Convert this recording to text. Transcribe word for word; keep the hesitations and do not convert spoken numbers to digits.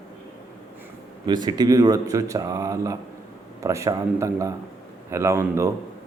మీరు city view చూడొచ్చు, చాలా ప్రశాంతంగా ఎలా ఉందో.